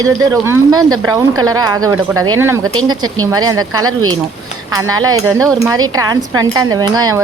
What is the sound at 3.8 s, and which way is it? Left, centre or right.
Speech, right.